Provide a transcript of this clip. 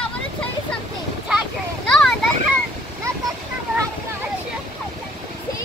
I want to tell you something. Tiger. No, that's not what I got. See?